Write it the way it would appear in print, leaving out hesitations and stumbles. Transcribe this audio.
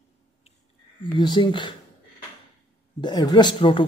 Using the address protocol.